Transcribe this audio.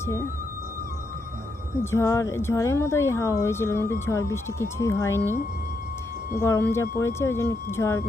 ঝড়ের মতোই হাওয়া হয়েছিল, কিন্তু ঝড় বৃষ্টি কিছুই হয়নি। গরম যা পড়েছে ওই জন্য ঝড়।